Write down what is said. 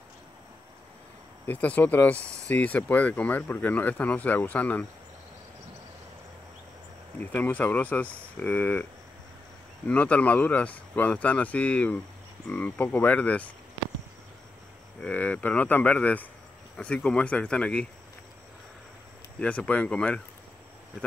Estas otras sí se puede comer porque no, estas no se agusanan. Y están muy sabrosas, no tan maduras, cuando están así un poco verdes, pero no tan verdes, así como estas que están aquí. Ya se pueden comer.